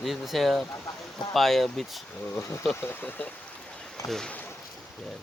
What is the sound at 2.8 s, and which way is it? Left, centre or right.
Speech, left.